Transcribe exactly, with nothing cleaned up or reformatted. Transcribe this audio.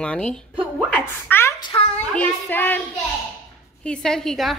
Lonnie. Put what? I'm telling He said, he said he got